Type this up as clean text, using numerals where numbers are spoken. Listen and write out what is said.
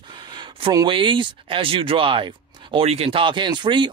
from Waze as you drive. Or you can talk hands-free.